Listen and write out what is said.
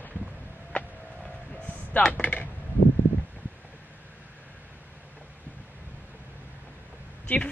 It's stuck. Do you